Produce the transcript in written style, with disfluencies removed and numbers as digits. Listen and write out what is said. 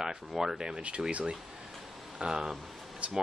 Die from water damage too easily. It's more